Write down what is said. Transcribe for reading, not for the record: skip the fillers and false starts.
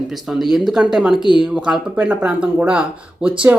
కనిపిస్తుంది. ఎందుకంటే మనకి ఒక అల్పపీడన ప్రాంతం కూడా వచ్చే